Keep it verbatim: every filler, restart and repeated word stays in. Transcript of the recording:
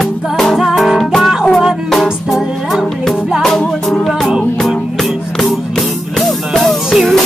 'Cause I got what makes the lovely flowers grow. What makes those lovely flowers? But you.